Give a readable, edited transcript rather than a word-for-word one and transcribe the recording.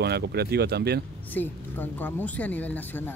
¿Con la cooperativa también? Sí, con Coamusi a nivel nacional.